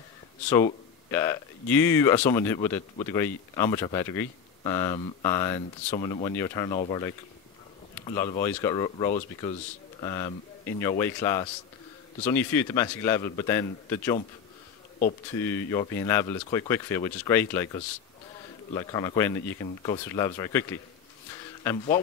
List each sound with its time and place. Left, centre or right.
0.5 s speech: centre
15.3 s speech: centre
18.7 s speech: centre
21.6 s speech: centre